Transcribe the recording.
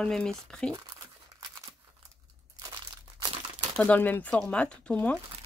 Le même esprit. Enfin, dans le même format, tout au moins.